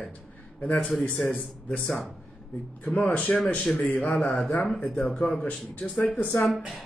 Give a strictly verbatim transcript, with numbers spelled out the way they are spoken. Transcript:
And that's what he says, the sun. Just like the sun.